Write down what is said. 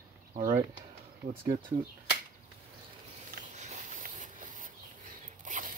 Alright, let's get to it.